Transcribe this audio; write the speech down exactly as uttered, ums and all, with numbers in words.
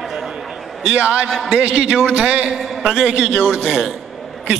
ये आज देश की जरूरत है, प्रदेश की जरूरत है। कि।